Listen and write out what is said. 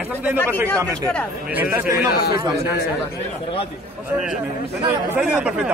Estás entendiendo perfectamente. Me estás entendiendo perfectamente. Me estás entendiendo perfectamente.